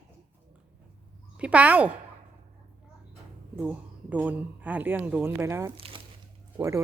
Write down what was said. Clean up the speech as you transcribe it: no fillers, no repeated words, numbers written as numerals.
พี่เปา ดูโดนหาเรื่องโดนไปแล้ว กลัวโดน